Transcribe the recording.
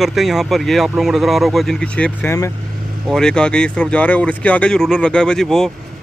करते हैं यहाँ पर। ये आप लोगों को नज़र आ रहा होगा जिनकी शेप सेम है और एक आगे इस तरफ जा रहा है और इसके आगे जो रोलर लगा हुआ है जी वो।